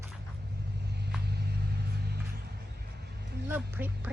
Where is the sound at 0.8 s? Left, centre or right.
Right.